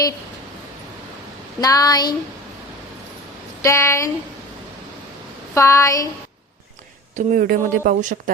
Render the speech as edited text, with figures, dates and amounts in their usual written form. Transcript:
8, 9, 10, 5. तुम्ही व्हिडिओमध्ये पाहू शकता.